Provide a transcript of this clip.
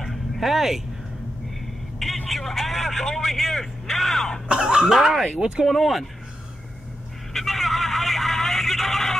Hey. Get your ass over here now! Why? What's going on?